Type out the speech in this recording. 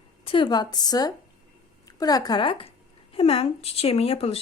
Tığ battısı bırakarak hemen çiçeğimin yapılışına.